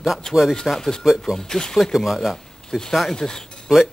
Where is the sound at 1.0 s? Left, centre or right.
Centre.